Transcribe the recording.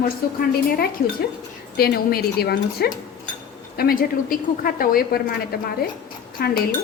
મરચું ખાંડીને રાખ્યું છે તેને ઉમેરી દેવાનું છે. તમે જેટલું તીખું ખાતા હોય એ પ્રમાણે તમારે ખાંડેલું.